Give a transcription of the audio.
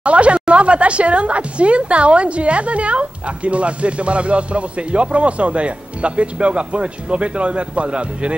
A loja nova tá cheirando a tinta. Onde é, Daniel? Aqui no Lar Center, maravilhoso pra você. E ó a promoção, Deia. Tapete Belga Punch, 99 metros quadrados. Gerente.